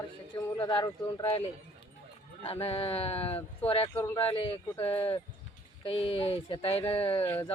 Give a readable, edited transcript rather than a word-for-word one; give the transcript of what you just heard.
वर्षाचे मुलं दारू पिऊन राहिले आणि चोऱ्या करून राहिले. कुठं काही शेतायला.